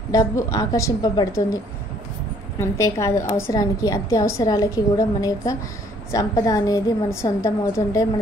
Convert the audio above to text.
డబ్బు ఆకర్షింపబడుతుంది. అంతేకాదు, అవసరానికి అత్యవసరాలకి కూడా మన యొక్క సంపద అనేది మన సొంతం అవుతుంటే మన.